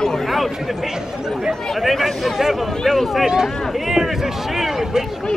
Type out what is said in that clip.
Out in the peak. And they met the devil. The devil said, "Here is a shoe with which